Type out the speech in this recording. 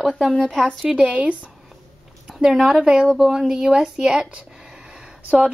With them in the past few days. They're not available in the US yet, so I'll